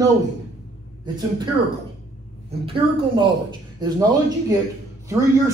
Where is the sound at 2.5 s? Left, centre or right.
Centre.